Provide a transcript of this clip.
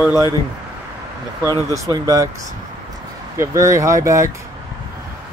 Lighting in the front of the swingbacks. Got very high back.